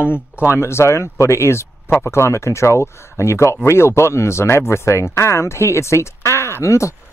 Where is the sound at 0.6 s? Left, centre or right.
Left.